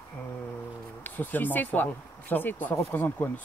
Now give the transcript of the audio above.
Socialement, Tu sais quoi? Ça représente quoi?